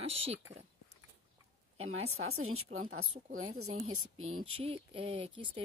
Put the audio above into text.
Xícara. É mais fácil a gente plantar suculentas em recipiente que esteja